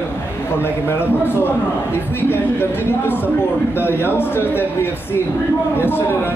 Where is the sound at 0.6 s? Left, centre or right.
Left.